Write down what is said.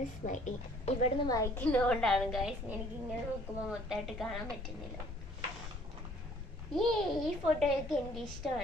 ഇവിടുന്ന് വായിക്കുന്നതുകൊണ്ടാണ് ഗൈസ് എനിക്കിങ്ങനെ നോക്കുമ്പോൾ മൊത്തമായിട്ട് കാണാൻ പറ്റുന്നില്ല. ഈ ഫോട്ടോയൊക്കെ എനിക്ക് ഇഷ്ടമാണ്.